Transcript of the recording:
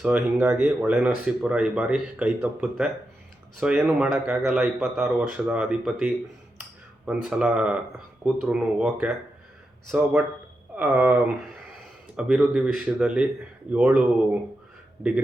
So ಹೀಗಾಗಿ ಹೊಳೆನರಸೀಪುರ ಈ ಬಾರಿ ಕೈ ತಪ್ಪುತ್ತೆ. ಸೊ ಏನು ಮಾಡೋಕ್ಕಾಗಲ್ಲ, 26 ವರ್ಷದ ಅಧಿಪತಿ ಒಂದು ಸಲ ಕೂತ್ರೂ okay. So but ಅಭಿವೃದ್ಧಿ ವಿಷಯದಲ್ಲಿ 7 ಡಿಗ್ರಿ.